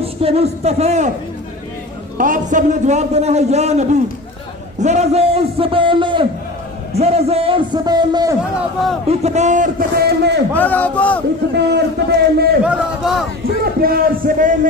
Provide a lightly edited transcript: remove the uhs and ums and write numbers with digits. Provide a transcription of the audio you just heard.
इश्क मुस्तफ़ा। आप सब ने जवाब देना है या नबी। जरा जोर से बोलो, जरा जोर से बोलो, एक बार तो बोलो, एक बार तो बोलो, जरा प्यार से बोलो।